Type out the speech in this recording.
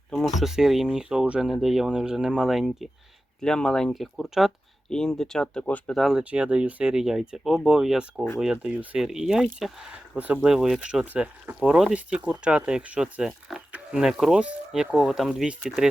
Тому що сир їм ніхто вже не дає, вони вже не маленькі. Для маленьких курчат і індичат також питали, чи я даю сир і яйця. Обов'язково я даю сир і яйця, особливо якщо це породисті курчата, якщо це не крос, якого там 200-300.